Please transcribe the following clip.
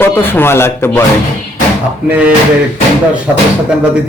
কত সময় লাগতে পারে? আপনি ফোন দেওয়ার সাথে সাথে আমরা দিতে।